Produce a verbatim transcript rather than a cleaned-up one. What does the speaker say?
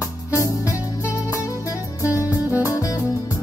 (no speech)